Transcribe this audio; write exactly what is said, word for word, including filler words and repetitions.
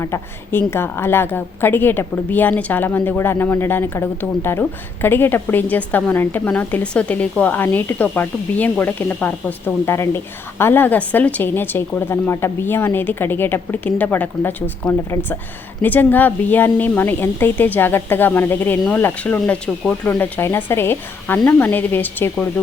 ఇంకా అలాగా కడిగేటప్పుడు బియ్యాన్ని చాలామంది కూడా అన్నం వండడానికి కడుగుతూ ఉంటారు. కడిగేటప్పుడు ఏం చేస్తాము అని అంటే మనం తెలుసో తెలియకో ఆ నీటితో పాటు బియ్యం కూడా కింద పారపోస్తూ ఉంటారండి. అలాగ అస్సలు చేయనే చేయకూడదనమాట. బియ్యం అనేది కడిగేటప్పుడు కింద పడకుండా చూసుకోండి ఫ్రెండ్స్. నిజంగా బియ్యాన్ని మనం ఎంతైతే జాగ్రత్తగా, మన దగ్గర ఎన్నో లక్షలు ఉండొచ్చు, కోట్లు ఉండొచ్చు, అయినా సరే అన్నం అనేది వేస్ట్ చేయకూడదు.